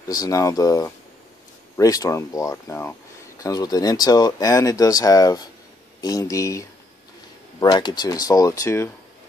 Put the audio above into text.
This is now the Raystorm block now. Comes with an Intel, and it does have AMD bracket to install it too.